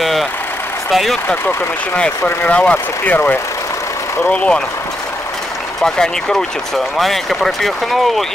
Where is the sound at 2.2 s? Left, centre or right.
Left.